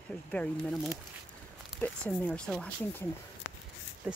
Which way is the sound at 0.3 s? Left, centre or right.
Centre.